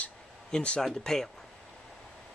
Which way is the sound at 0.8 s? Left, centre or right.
Centre.